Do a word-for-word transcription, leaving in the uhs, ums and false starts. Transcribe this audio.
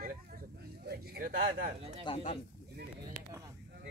Ya, tahan, tahan. Tahan, tahan. Ini nih.